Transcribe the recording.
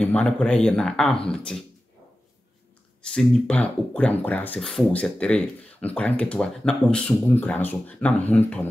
Mma no koraa yɛ na ahomete sɛ nipa a okura nkwadaa sɛ four, sɛ three, nkwadaa nketewa na ɔresu gu nkwadaa no so na ne ho ntɔ no.